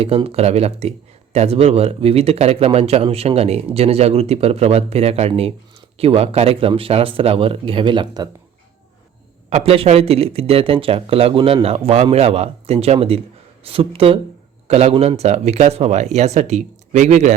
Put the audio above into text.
लेखन करावे लागते. त्याचबरोबर विविध कार्यक्रमांच्या अनुषंगाने जनजागृतीपर प्रभात फेऱ्या काढणे किंवा कार्यक्रम शाळास्तरावर घ्यावे लागतात. आपल्या शाळेतील विद्यार्थ्यांच्या कलागुणांना वाव मिळावा, त्यांच्यामधील सुप्त कलागुणांचा विकास व्हावा यासाठी वेगवेगळ्या.